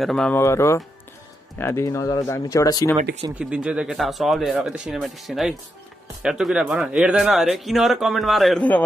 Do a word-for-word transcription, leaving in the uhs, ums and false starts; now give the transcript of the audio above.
मेरो मामा घर हो। यहाँदेखि नजारा दामी छ। एउटा सिनेमेटिक सिन खिचिदिन्छु त्यो केटा सबले हेर त्यो सिनेमेटिक सिन है। हेर्छु कुरा भन, हेर्दैन अरे किन अरे कमेन्टमा आएर हेर्दैन।